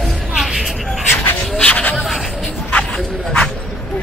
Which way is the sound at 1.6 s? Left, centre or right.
Left.